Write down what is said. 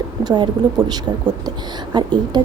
ড্রয়ারগুলো পরিষ্কার করতে। আর এইটা।